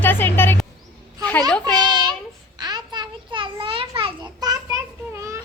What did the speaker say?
Centre. Hello friends. आज आम्ही चाललोय माझ्या तात्यांकडे.